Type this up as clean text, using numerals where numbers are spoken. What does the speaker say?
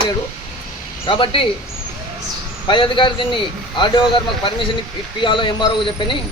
లేడు. కాబట్టి పై అధికారి దీన్ని ఆర్డీఓ గారు మాకు పర్మిషన్ ఇప్పియాలో ఎంఆర్ఓ చెప్పని.